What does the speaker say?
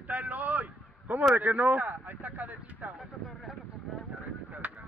Está Eloy. ¿Cómo de que no? Ahí está Cadetita, güey.